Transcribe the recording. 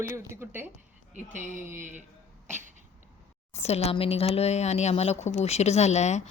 होती कुठे इथे. चला, आम्ही निघालो आहे आणि आम्हाला खूप उशीर झाला आहे.